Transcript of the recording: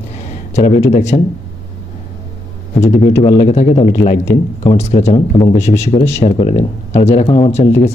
যারা ভিডিওটি দেখছেন, যদি ভিডিওটি ভালো লেগে থাকে তাহলে একটি লাইক দিন, কমেন্টস করে জানান এবং বেশি বেশি করে শেয়ার করে দিন। আর যারা এখন আমার চ্যানেলটিকে